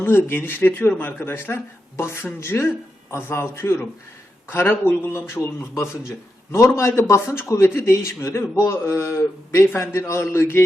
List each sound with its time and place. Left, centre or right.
0.0 s a man's voice: left